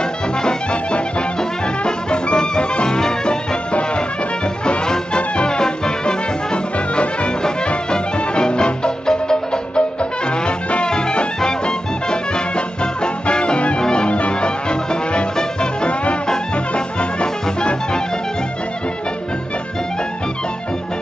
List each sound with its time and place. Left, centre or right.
0.4 s music: centre
4.6 s music: left